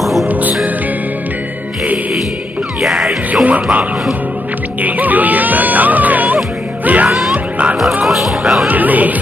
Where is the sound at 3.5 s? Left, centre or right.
Right.